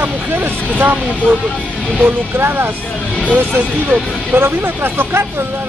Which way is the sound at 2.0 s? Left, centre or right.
Right.